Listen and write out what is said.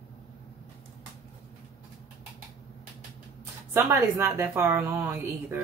Somebody's not that far along either.